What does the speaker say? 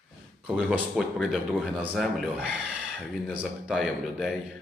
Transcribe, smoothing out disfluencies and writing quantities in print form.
Коли Господь прийде вдруге на землю, Він не запитає в людей.